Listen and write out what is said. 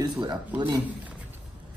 Surat apa ni?